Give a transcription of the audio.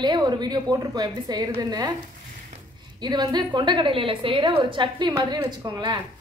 ஒரு வீடியோ போட்டிருப்போம் எப்படி செய்யறதுன்னு. இது வந்து கொண்டக்கடலையில செய்யற ஒரு சட்னி மாதிரி வச்சுக்கோங்களேன்.